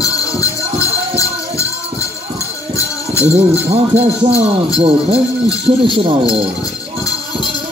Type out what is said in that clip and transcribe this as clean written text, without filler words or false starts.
This is contest on for men's traditional.